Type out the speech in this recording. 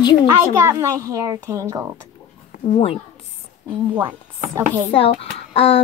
I got my hair tangled. Once. Once. Okay. So,